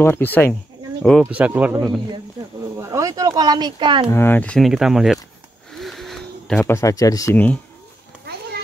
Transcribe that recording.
Keluar bisa ini. Oh, bisa keluar teman-teman. Iya, bisa keluar. Oh, itu loh kolam ikan. Nah, di sini kita melihat ada apa saja di sini.